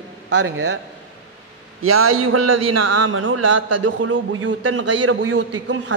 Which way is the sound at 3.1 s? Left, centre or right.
Right.